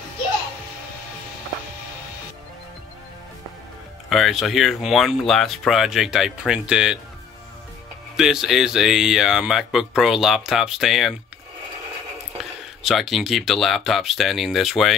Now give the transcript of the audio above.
Alright, so here's one last project I printed. This is a MacBook Pro laptop stand, so I can keep the laptop standing this way.